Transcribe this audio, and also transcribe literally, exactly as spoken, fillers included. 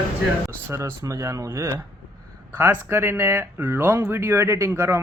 સરસ મજાનું છે. ખાસ કરીને long video editing કરવા.